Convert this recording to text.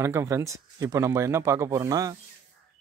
வணக்கம் ஃப்ரெண்ட்ஸ். இப்போ நம்ம என்ன பார்க்க போகிறோன்னா,